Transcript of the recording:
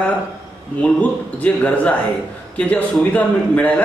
मूलभूत जे गरजा आहे की ज्या सुविधा मिळायला.